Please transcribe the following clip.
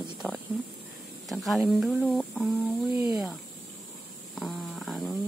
Haji Toing. Cengkalim dulu, Will. Anunya.